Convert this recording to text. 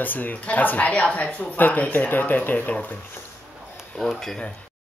就是看到材料才触发。对对对对对对对对。 OK。